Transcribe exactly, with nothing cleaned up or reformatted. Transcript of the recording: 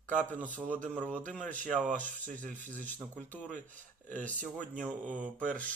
Капінус Володимир Володимирович, я ваш вчитель фізичної культури. Е, Сьогодні о, перше.